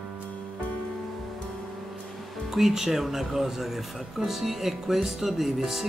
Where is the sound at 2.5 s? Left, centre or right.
Centre.